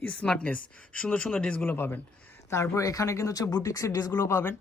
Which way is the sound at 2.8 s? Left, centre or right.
Left.